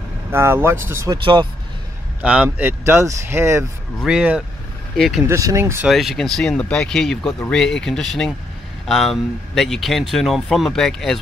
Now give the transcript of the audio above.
Lights to switch off. It does have rear air conditioning, so as you can see in the back here, you've got the rear air conditioning that you can turn on from the back as